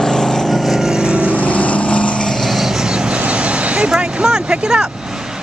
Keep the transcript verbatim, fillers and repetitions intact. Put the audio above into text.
Hey, Brian, come on, pick it up.